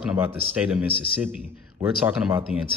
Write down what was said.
About the state of Mississippi. We're talking about the entire